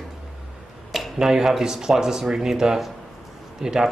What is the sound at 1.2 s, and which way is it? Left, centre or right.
Speech, centre.